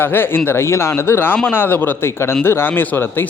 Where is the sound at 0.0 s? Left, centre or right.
Left.